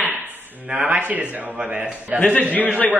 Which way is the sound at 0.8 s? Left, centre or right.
Right.